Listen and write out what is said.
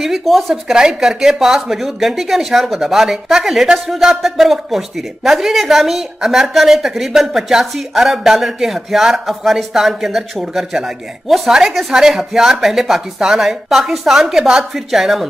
TV को subscribe करके पास मौजूद घंटी के निशान को दबा लें ताकि लेटेस्ट न्यूज आप तक बर वक्त पहुंचती रहे। नाज़रीन गिरामी, अमेरिका ने तकरीबन 85 अरब डॉलर के हथियार अफगानिस्तान के अंदर छोड़कर चला गया है। वो सारे के सारे हथियार पहले पाकिस्तान आए, पाकिस्तान के बाद फिर चाइना।